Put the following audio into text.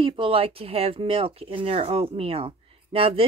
People like to have milk in their oatmeal. Now this